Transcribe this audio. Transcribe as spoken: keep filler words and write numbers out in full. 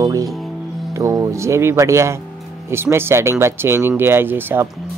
होगी, तो ये भी बढ़िया है। इसमें setting bye changing दिया है, जैसे आप।